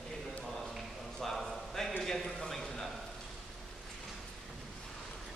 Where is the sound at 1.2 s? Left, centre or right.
Centre.